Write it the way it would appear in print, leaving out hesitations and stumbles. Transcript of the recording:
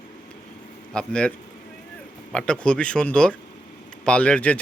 আপনার পাটটা খুবই সুন্দর, পালের যে।